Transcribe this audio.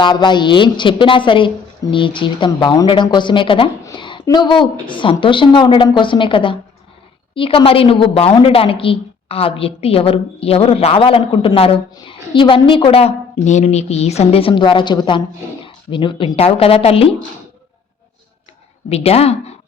బాబా ఏం చెప్పినా సరే నీ జీవితం బాగుండడం కోసమే కదా, నువ్వు సంతోషంగా ఉండడం కోసమే కదా. ఇక మరి నువ్వు బాగుండడానికి ఆ వ్యక్తి ఎవరు, ఎవరు రావాలనుకుంటున్నారో ఇవన్నీ కూడా నేను నీకు ఈ సందేశం ద్వారా చెబుతాను. వింటావు కదా తల్లి? బిడ్డా.